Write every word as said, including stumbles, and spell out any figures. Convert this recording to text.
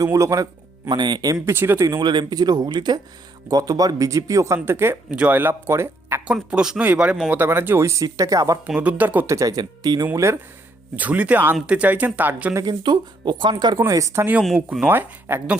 তৃণমূল ওখানে মানে এমপি ছিল, তৃণমূলের এমপি ছিল হুগলিতে। গতবার বিজেপি ওখান থেকে জয়লাভ করে। এখন প্রশ্ন, এবারে মমতা ব্যানার্জি ওই সিটটাকে আবার পুনরুদ্ধার করতে চাইছেন, তৃণমূলের ঝুলিতে আনতে চাইছেন। তার জন্য কিন্তু ওখানকার কোনো স্থানীয় মুখ নয়, একদম।